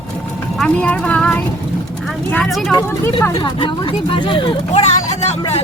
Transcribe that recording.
আমি আর ভাই যাচ্ছি নবদ্বীপ বাজার, নবদ্বীপ বাজার। ওরা আলাদা, আমরা।